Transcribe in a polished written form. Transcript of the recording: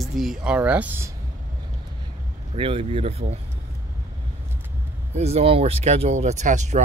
The RS, really beautiful. This is the one we're scheduled to test drive.